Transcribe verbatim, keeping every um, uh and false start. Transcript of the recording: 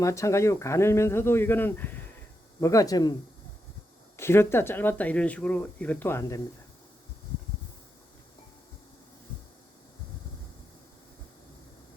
마찬가지로 가늘면서도 이거는 뭐가 좀 길었다 짧았다 이런 식으로 이것도 안 됩니다.